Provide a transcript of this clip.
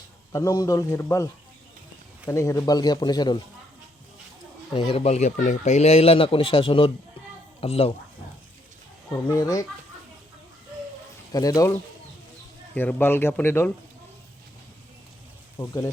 Tanom dol, herbal. Kani herbal gyapon ni siya dol. Kani herbal gyapon ni. Paila-ila na ko ni siya sunod adlaw. Turmeric. Kani dol. Herbal gyapon ni dol. Og kani.